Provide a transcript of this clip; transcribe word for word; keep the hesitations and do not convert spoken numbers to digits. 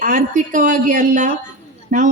ಆರ್ಥಿಕವಾಗಿ ಅಲ್ಲ, ನಾವು.